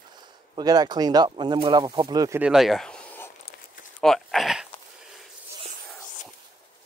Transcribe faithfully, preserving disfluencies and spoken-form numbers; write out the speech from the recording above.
We'll get that cleaned up and then we'll have a proper look at it later. All right.